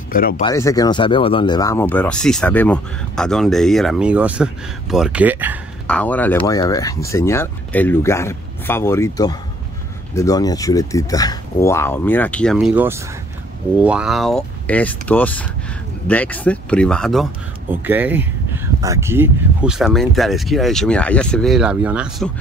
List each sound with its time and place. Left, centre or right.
0.1 s speech: left
0.4 s speech: centre
5.9 s speech: centre